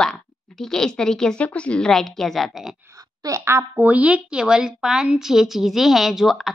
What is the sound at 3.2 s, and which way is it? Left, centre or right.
Speech, right.